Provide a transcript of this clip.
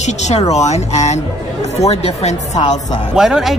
Chicharon and 4 different salsa. Why don't I